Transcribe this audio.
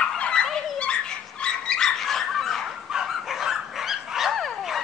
Stay here.